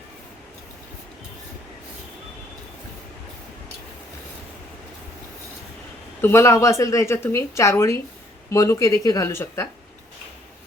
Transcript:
तुम्हाला हवं असेल तर ह्याच्यात तुम्ही चारोळी मनुके देखील घालू शकता.